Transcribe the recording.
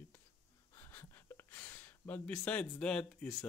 But besides that, it's a